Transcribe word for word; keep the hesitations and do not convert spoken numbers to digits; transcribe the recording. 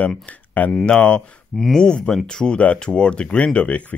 And now movement through that toward the Grindavik. We